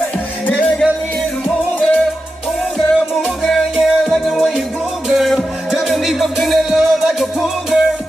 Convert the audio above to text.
Girl, got me in the mood, girl. Ooh, girl, move, girl, yeah, I like the way you groove, girl. Diving deep up in that love like a pool, girl.